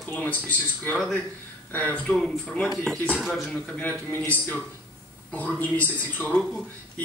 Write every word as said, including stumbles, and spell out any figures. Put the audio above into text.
Коломацької сільської ради в тому форматі, який затверджено Кабінетом міністрів у грудні місяці цього року.